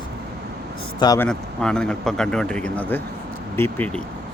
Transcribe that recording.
സ്ഥാപനമാണ് നിങ്ങളിപ്പം കണ്ടുകൊണ്ടിരിക്കുന്നത്, DPD.